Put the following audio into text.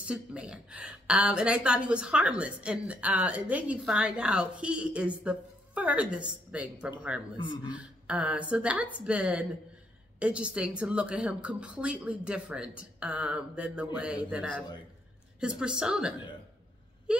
Soup Man. And I thought he was harmless. And then you find out he is the furthest thing from harmless. Mm-hmm. So that's been interesting to look at him completely different than the way that I've his persona. Yeah.